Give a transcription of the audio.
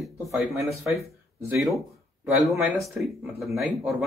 तो 5 - 5 0, 12 - 3 मतलब 9 और 1।